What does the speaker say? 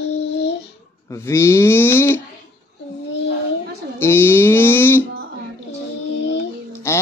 V E।